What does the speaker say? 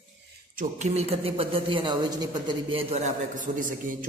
ચોખ્ખી મિલકતની પદ્ધતિ અને અવેજની પદ્ધતિ બે દ્વારા આપણે શોધી શકીએ.